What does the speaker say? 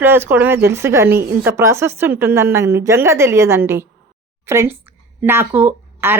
వేసుకోవడమే తెలుసు కానీ ఇంత ప్రాసెస్ ఉంటుందని నాకు నిజంగా తెలియదండి. ఫ్రెండ్స్, నాకు ఆ.